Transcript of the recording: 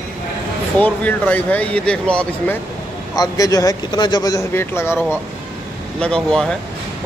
Four wheel drive है, ये देख लो आप, इसमें आगे जो है कितना ज़बरदस्त वेट लगा हुआ है।